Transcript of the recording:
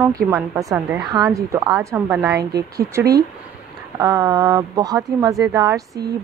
की मनपसंद है। हाँ जी, तो आज हम बनाएंगे खिचड़ी, बहुत ही मज़ेदार सी।